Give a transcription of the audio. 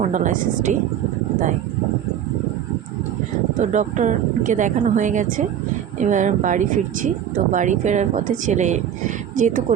স্পন্ডালাইসিসটি, তাই তো ডক্টরকে দেখানো হয়ে গেছে। এবার বাড়ি ফিরছি। তো বাড়ি ফেরার পথে ছেলে যেহেতু।